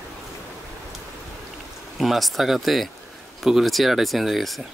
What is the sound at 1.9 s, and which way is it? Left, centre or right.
Speech, centre.